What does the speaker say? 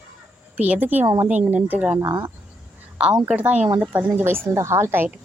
இப்போ எதுக்கு இவன் வந்து இங்கே நின்றுக்கிறான்னா, அவங்ககிட்ட தான் இவன் வந்து 15 வயசுலேருந்து ஹால்ட் ஆகிட்டு.